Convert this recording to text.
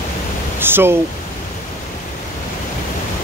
So.